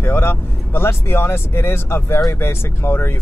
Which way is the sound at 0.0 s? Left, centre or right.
Left.